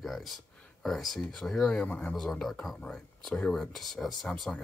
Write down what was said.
Guys. All right, see, so here I am on Amazon.com, right? So here we are at Samsung.